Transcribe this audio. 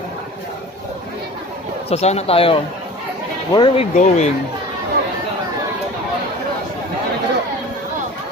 So saan na tayo? Where are we going?